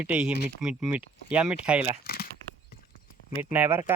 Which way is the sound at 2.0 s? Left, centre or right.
Left.